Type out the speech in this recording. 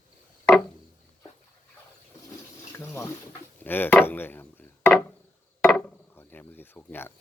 เคิ่งบ่ เออ เคิ่งเลยครับ ข้าวใหญ่มันสิสุกยาก